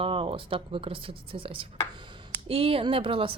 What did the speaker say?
Ось так використати цей засіб. І не брала.